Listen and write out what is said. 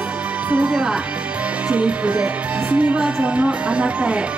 それではチューリップでかすみバージョンのあなたへ。